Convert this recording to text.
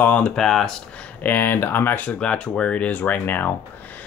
In the past, and I'm actually glad to where it is right now.